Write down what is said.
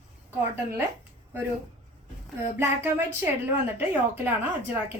കോട്ടണിലെ ഒരു black and white ഷെയ്ഡിൽ വന്നിട്ട് യോക്കിലാണ് അജ്രാക്കിന്റെ.